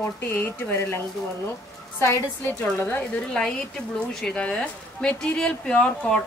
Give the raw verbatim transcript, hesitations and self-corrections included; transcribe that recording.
Forty eight വരെ length വന്നു. Side slit ഉള്ളത്. ഇതൊരു light blue shade, അതായത് material pure cotton.